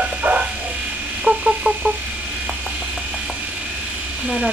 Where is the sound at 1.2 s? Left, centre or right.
Centre.